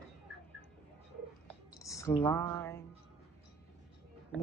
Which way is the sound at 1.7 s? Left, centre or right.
Centre.